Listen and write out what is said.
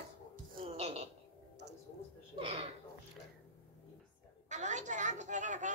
A moj čorapi.